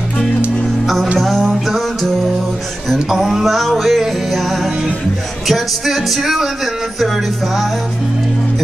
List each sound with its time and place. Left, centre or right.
1.2 s music: centre
5.5 s speech: centre